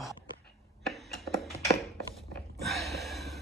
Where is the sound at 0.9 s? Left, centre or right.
Centre.